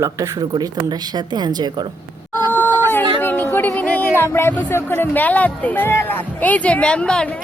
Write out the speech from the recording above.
ব্লগটা শুরু করি, তোমরা সাথে এনজয় করো। গুড ইভিনিং, আমরা বসে ওখানে মেলাতে। এই যে মেম্বার।